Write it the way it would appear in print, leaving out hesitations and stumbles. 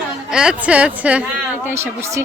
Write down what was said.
আচ্ছা আচ্ছা, এসে পড়ছি।